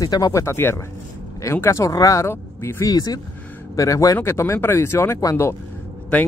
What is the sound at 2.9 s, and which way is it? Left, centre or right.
Speech, left.